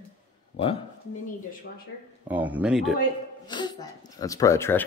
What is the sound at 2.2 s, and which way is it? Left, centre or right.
Speech, centre.